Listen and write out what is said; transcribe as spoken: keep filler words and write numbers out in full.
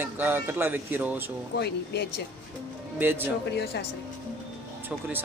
કેટલા વ્યક્તિ રહો છો? કોઈ નહીં, બે જ જણ. બે જ જણ. છોકરીઓ સાસરે. છોકરી.